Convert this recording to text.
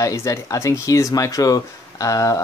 Is that I think his micro.